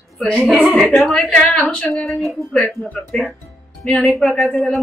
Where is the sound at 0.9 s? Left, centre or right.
Centre.